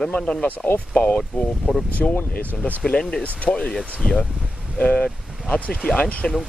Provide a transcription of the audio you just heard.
Wenn man dann was aufbaut, wo Produktion ist und das Gelände ist toll jetzt hier, hat sich die Einstellung